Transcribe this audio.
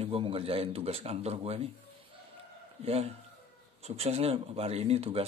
Gue mau ngerjain tugas kantor gue nih. Ya, sukses lah hari ini tugas.